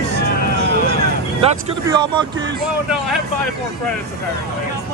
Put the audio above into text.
That's going to be all monkeys. Well, no, I have 5 more credits apparently.